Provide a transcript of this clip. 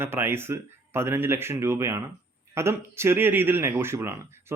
Price 15 ലക്ഷം രൂപയാണ്. അതും ചെറിയ രീതിയിൽ നെഗോഷ്യബിൾ ആണ്. സോ